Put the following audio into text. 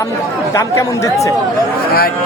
দাম কেমন দিচ্ছে? 60।